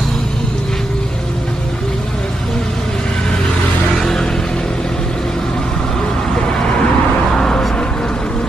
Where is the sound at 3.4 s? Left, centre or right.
Centre.